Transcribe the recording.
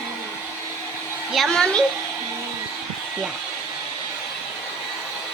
Yeah, Mommy? Yeah.